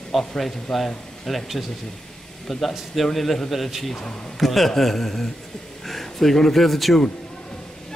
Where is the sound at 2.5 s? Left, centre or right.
Centre.